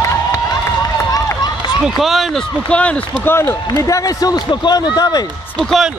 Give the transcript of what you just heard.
Спокойно, спокойно, спокойно. Не бягай силно, спокойно, давай. Спокойно.